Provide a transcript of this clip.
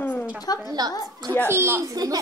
Chocolate. Cookies.